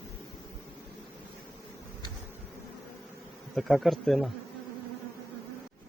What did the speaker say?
Така картина.